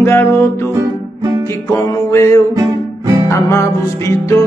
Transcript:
Garoto que, como eu, amava os Beatles.